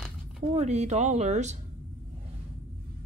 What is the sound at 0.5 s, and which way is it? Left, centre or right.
Speech, right.